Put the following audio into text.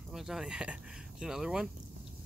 I'm not done yet. There's another one.